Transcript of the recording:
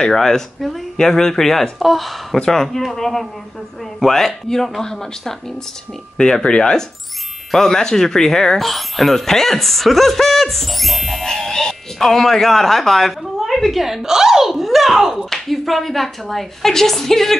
Your eyes. Really? You have really pretty eyes. Oh. What's wrong? You don't know how much this means. What? You don't know how much that means to me. Do you have pretty eyes? Well, it matches your pretty hair. And those pants! Look at those pants! Oh my god, high five. I'm alive again. Oh, no! You've brought me back to life. I just needed a